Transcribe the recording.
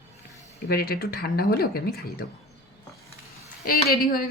এবার এটা একটু ঠান্ডা হলে ওকে আমি খাইয়ে দেবো। এই রেডি হয়ে।